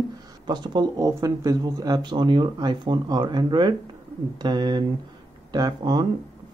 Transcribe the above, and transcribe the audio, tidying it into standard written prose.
First of all, open Facebook apps on your iPhone or Android, then tap on.